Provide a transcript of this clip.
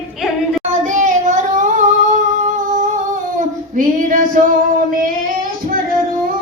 ಎಂದು ದೇವರು ವೀರ ಸೋಮೇಶ್ವರರು.